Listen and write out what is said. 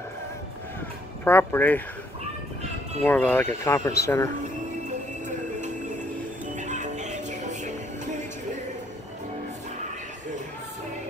Property, more of like a conference center.